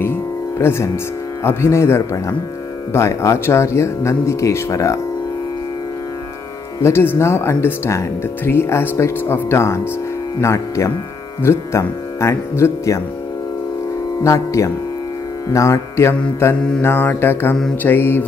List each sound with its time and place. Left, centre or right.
0.0 s music: left
1.4 s speech: left
6.8 s speech: left
14.2 s speech: left
16.8 s mantra: left